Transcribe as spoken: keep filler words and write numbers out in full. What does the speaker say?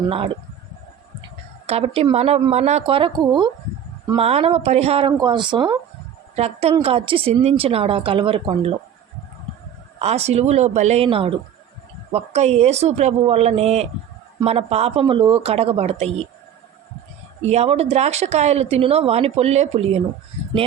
ఉన్నాడు. కాబట్టి మన మన కొరకు మానవ పరిహారం కోసం రక్తం కార్చి చిందించినాడు ఆ కల్వరి కొండలో, ఆ సిలువలో బలైనాడు. ఒక్క యేసు ప్రభు వల్లనే మన పాపములు కడగబడతాయి. ఎవడు ద్రాక్షకాయలు తినునో వాని పొల్లే పులియను. నేను.